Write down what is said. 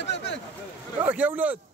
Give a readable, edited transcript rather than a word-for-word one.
بالك يا ولاد.